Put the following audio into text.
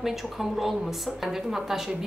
Çok hamur olmasın. Hatta şöyle bir